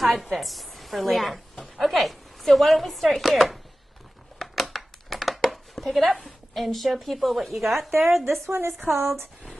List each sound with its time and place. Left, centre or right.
0.0 s chopping: centre
4.4 s crumpling: centre
6.5 s chopping: centre
8.5 s a woman's voice: right
8.7 s chopping: centre